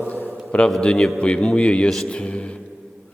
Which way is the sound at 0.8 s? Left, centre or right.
Centre.